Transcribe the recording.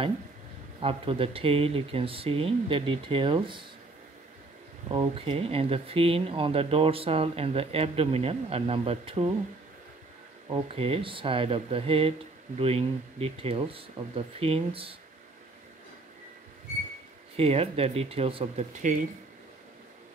Up to the tail you can see the details. Okay, and the fin on the dorsal and the abdominal are number 2. Okay, side of the head, doing details of the fins. Here the details of the tail.